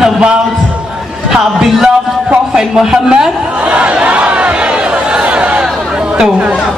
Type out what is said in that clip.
About her beloved Prophet Muhammad. To.